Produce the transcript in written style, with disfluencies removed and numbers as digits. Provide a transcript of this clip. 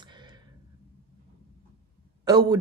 Earlwood